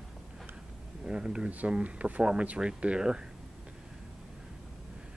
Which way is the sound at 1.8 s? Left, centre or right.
Right.